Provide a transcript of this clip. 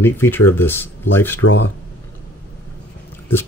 Neat feature of this LifeStraw, this